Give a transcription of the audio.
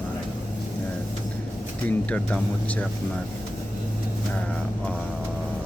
তিনটার দাম হচ্ছে আপনার।